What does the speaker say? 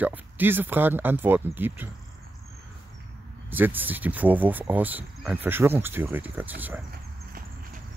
Der auf diese Fragen Antworten gibt, setzt sich dem Vorwurf aus, ein Verschwörungstheoretiker zu sein.